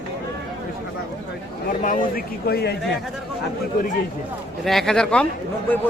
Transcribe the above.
আমার মামুজি কি কহি আইছে আর কি করি গেছে? এটা 1000 কম। 90।